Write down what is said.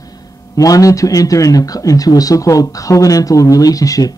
Wanted to enter into a so-called covenantal relationship.